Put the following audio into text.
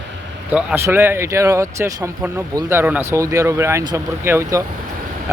তো আসলে এটা হচ্ছে সম্পূর্ণ ভুল ধারণা। সৌদি আরবের আইন সম্পর্কে হয়তো।